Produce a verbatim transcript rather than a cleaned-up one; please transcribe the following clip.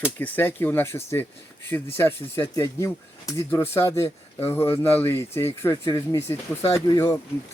Кісекі у нас шістдесят-шістдесят п'ять днів від розсади налиється. Якщо я через місяць посадю його,